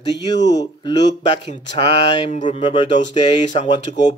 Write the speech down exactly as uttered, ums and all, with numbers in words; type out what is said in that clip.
Do you look back in time, remember those days, and want to go